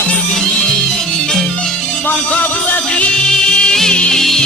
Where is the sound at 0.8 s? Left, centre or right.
Centre.